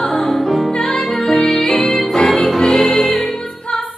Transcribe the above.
I believed anything was possible.